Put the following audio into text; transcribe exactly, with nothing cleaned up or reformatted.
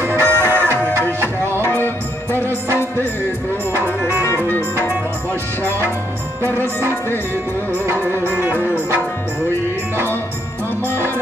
श्याम दरस दे दो बाबा श्याम दरस दे दो, कोई ना हमारा।